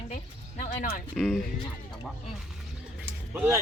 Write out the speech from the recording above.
เด้น้องไอ้หน่อย อืม บ่เอื้อย